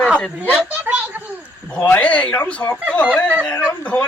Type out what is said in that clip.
দিয়ে ভয়ে এরম শক্ত হয়ে এরম ধরে।